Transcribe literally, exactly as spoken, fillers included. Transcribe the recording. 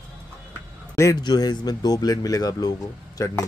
Blade जो है इसमें दो ब्लेड मिलेगा आप लोगों को चटनी।